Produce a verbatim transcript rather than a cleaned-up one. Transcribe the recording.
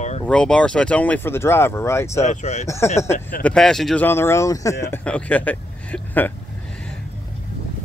Roll bar, so it's only for the driver, right? So that's right. The passenger's on their own? Yeah. Okay.